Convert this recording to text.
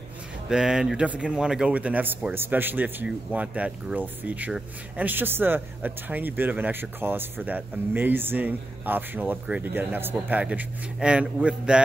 Then you're definitely gonna wanna go with an F Sport, especially if you want that grille feature. And it's just a tiny bit of an extra cost for that amazing optional upgrade to get an F Sport package. And with that,